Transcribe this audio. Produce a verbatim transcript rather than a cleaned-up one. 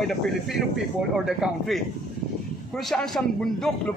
The Filipino people or the country. Kung saan sa bundok,